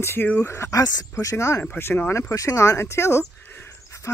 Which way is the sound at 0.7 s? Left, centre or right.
Left.